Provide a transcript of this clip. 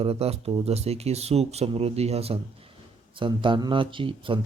करत असतो. जसे की सुख समृद्धी ह्या संतानाची.